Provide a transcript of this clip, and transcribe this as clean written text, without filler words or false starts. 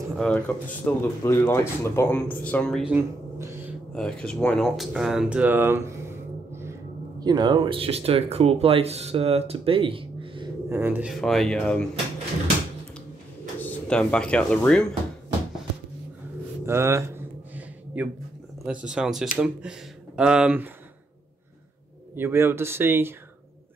Got still the blue lights on the bottom for some reason, because why not? And you know, it's just a cool place to be. And if I stand back out of the room, there's the sound system. You'll be able to see.